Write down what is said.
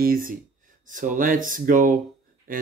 Easy. So let's go.